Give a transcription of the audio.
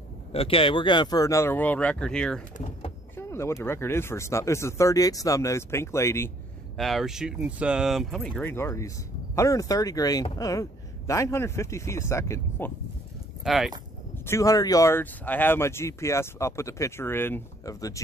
Okay, we're going for another world record here. I don't know what the record is for snub. This is 38 Snubnose, Pink Lady. We're shooting some, how many grains are these? 130 grain, oh, 950 feet a second. Huh. All right, 200 yards. I have my GPS. I'll put the picture in of the